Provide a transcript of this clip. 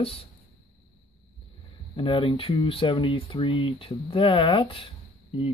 And adding 273 to that